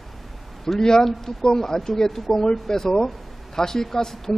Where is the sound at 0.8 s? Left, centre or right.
Left.